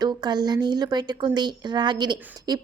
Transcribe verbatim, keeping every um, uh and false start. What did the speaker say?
కళ్ళ నీళ్లు పెట్టుకుంది రాగిణి.